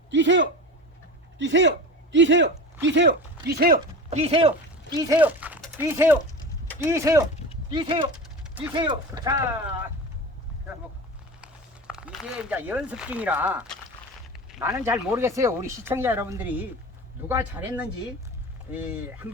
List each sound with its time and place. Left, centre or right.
0.1 s speech: right; by 9.5 s centre
11.9 s speech: centre